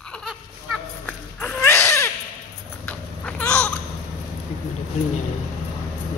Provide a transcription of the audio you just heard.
एक मिनट खणी।